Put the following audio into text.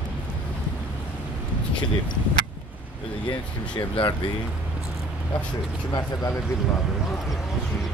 Tikilib. Belə yeni tikilmiş evlərdir. Yaxşı, iki mərtəbəli villadır.